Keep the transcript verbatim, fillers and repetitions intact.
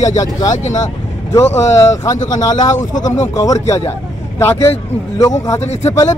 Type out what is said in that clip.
किया जा चुका है कि ना जो खान चौक का नाला है उसको कम से कम कवर किया जाए ताकि लोगों को हासिल। इससे पहले।